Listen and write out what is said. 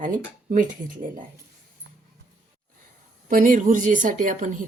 आणि मीठ घेतलेलं आहे. पनीर भुर्जीसाठी आपण ही